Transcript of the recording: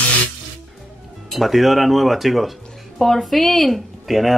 Batidora nueva, chicos. ¡Por fin! Tiene